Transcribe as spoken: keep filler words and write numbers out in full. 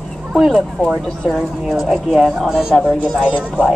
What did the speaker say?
We look forward to serving you again on another United flight.